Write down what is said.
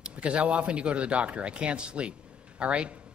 Because how often you go to the doctor? I can't sleep. All right?